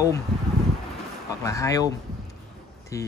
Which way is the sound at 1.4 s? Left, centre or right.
Centre.